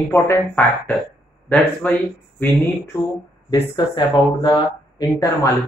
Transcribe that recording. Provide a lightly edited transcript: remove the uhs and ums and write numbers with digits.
Important factor. That's why we need to discuss about the intermolecular.